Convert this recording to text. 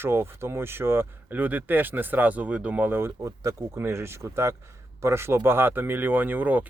Тому що люди теж не сразу видумали от таку книжечку, так? Пройшло багато мільйонів років.